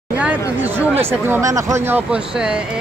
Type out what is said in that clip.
Επειδή ζούμε σε θυμωμένα χρόνια, όπως.